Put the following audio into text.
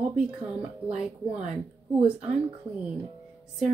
Become like one who is unclean,